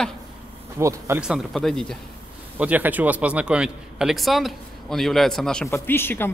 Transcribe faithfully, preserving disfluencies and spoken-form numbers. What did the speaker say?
Вот, Александр, подойдите. Вот я хочу вас познакомить. Александр, он является нашим подписчиком.